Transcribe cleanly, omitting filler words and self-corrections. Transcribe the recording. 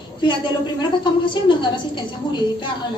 Fíjate, lo primero que estamos haciendo es dar asistencia jurídica a la